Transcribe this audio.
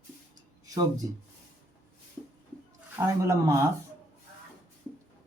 সবজি। আর আমি বললাম মাছ।